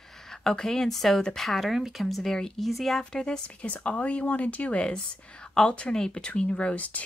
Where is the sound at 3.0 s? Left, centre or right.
Centre.